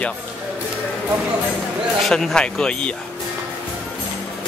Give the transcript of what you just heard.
象，神态各异啊。